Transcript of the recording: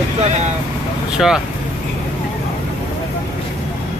Sure.